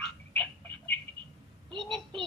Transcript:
Benim.